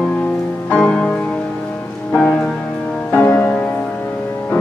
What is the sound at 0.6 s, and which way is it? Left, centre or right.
Music, centre.